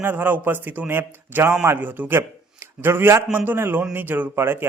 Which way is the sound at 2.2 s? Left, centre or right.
Right.